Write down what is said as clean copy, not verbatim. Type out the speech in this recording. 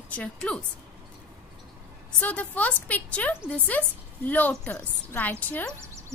Picture clues. So the first picture, this is lotus, right here.